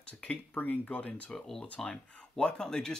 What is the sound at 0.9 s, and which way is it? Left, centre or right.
Speech, left.